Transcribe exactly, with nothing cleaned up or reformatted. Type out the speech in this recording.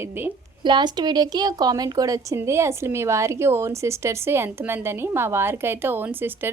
ఇది లాస్ట్ వీడియోకి ఒక కామెంట్ కూడా వచ్చింది, అసలు మీ వారికి ఓన్ సిస్టర్స్ ఎంతమంది అని. మా వారికి అయితే ఓన్ సిస్టర్.